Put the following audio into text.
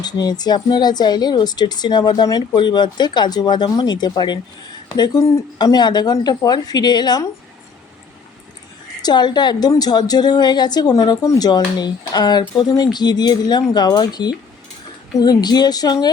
নিয়েছি। আপনারা চাইলে রোস্টেড বাদামের পরিবর্তে কাজু বাদামও নিতে পারেন। দেখুন, আমি আধা ঘন্টা পর ফিরে এলাম। চালটা একদম ঝরঝরে হয়ে গেছে, কোনো রকম জল নেই। আর প্রথমে ঘি দিয়ে দিলাম, গাওয়া ঘি। ঘিয়ের সঙ্গে।